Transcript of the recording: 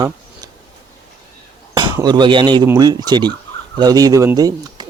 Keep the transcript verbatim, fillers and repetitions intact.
ஒரு வகையான இது முள் செடி. அதாவது இது வந்து.